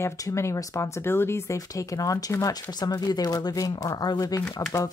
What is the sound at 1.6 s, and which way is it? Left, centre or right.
Speech, left.